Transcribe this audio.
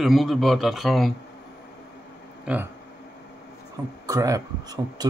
Moederbord dat gewoon, ja, gewoon crap, gewoon te.